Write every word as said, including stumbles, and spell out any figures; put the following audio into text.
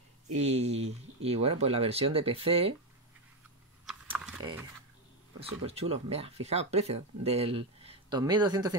Y, y bueno, pues la versión de P C, eh, pues súper chulo. Mira, fijaos, precio del dos mil doscientos.